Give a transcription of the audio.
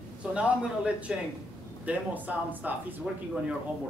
So now I'm going to let Cheng demo some stuff. He's working on your homework.